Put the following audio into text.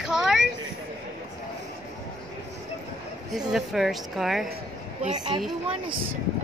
Cars. This is the first car we Where see. Everyone is.